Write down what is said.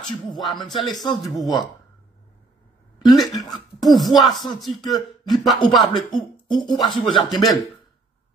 Pouvoir même, c'est l'essence du pouvoir. Le pouvoir senti que li pa, ou pa vle, ou pa supposé ap kenbe l.